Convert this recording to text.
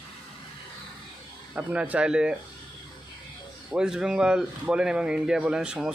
আপনারা চাইলে ওয়েস্ট বেঙ্গল বলেন এবং ইন্ডিয়া বলেন, সমস্ত।